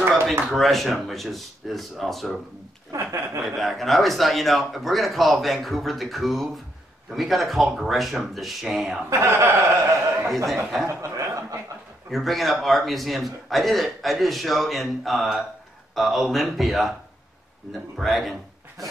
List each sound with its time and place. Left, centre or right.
0.5 s a man's voice: centre
2.9 s speech: right
3.4 s a man's voice: centre
9.1 s speech: right
10.2 s a man's voice: centre
11.0 s chuckle: right
12.1 s a man's voice: centre
17.9 s a man's voice: centre